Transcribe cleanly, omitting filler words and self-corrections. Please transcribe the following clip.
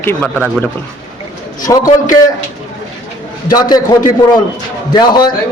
কি বার্তা রাখবেন আপনারা? সকলকে যাতে ক্ষতিপূরণ দেওয়া হয়।